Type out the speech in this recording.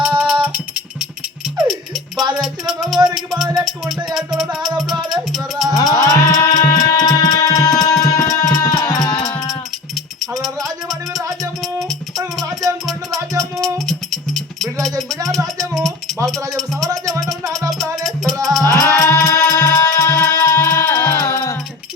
భార్య వచ్చిన మగవారికి బాధలు ఎక్కువ ఉంటాయి అంటారు నాద ప్రాణేశ్వర. అలా రాజ్యం అడవి రాజ్యము, రాజ్యం కొండ రాజ్యము, బిడ్డ రాజ్యం బిడా రాజ్యము, భరత రాజ్యము సమరాజ్యం అంటారు నాదా ప్రాణేశ్వర.